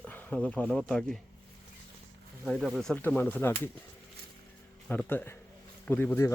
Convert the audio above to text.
അത് ഫലവത്താക്കി അതിന്റെ റിസൾട്ട് മനസ്സിലാക്കി അടുത്ത പുതിയ പുതിയ.